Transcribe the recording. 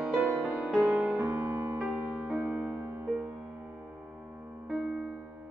(no speech)